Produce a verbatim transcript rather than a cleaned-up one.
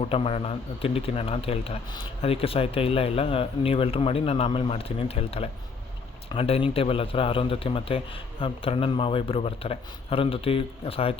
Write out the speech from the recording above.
ಊಟ ಮಾಡೋಣ, ತಿಂಡಿ ತಿನ್ನೋಣ ಅಂತ ಹೇಳ್ತಾನೆ. ಅದಕ್ಕೆ ಸಾಹಿತ್ಯ ಇಲ್ಲ ಇಲ್ಲ, ನೀವೆಲ್ಲರೂ ಮಾಡಿ, ನಾನು ಆಮೇಲೆ ಮಾಡ್ತೀನಿ ಅಂತ ಹೇಳ್ತಾಳೆ. ಆ ಡೈನಿಂಗ್ ಟೇಬಲ್ ಹತ್ರ ಅರುಂಧತಿ ಮತ್ತು ಕರ್ಣನ್ ಮಾವ ಇಬ್ಬರು ಬರ್ತಾರೆ. ಅರುಂಧತಿ ಸಾಹಿತ್ಯ.